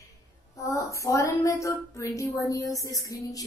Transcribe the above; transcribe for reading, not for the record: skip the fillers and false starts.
Foreign में तो 21 year से स्क्रीनिंग।